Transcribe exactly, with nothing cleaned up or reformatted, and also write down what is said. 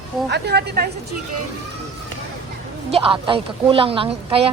Oh. Ate, hati tayo sa chicken. Di atay, kakulang ng kaya.